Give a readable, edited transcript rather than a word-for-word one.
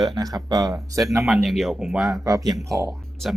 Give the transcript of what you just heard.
อะนะครับ ก็เซ็ตน้ำมันอย่างเดียวผมว่าก็เพียงพอสำ